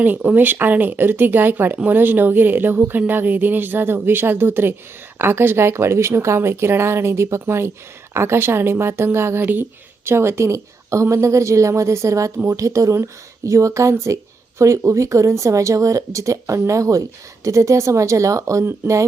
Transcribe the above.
उमेश आरणे, ऋतिक गायकवाड, मनोज नवगिरे, लहू खंडागळे, दिनेश जाधव, विशाल धोत्रे, आकाश गायकवाड, विष्णू कांबळे, किरण आरणे, दीपक माळी, आकाश आरणे. मातंग आघाडीच्या वतीने अहमदनगर जिल्ह्यामध्ये सर्वात मोठे तरुण युवकांचे फळी उभी करून समाजावर जिथे अन्याय होईल तिथे त्या समाजाला न्याय.